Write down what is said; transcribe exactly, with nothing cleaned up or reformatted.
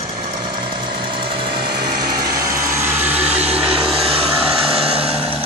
(no speech)